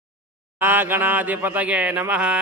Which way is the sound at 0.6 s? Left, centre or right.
Centre.